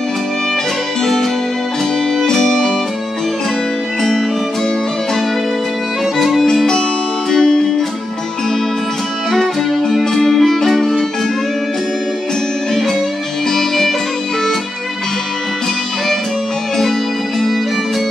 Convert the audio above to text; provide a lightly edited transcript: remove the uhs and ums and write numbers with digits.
(no speech)